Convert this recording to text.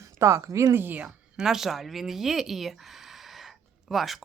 Так, він є. На жаль, він є і важко.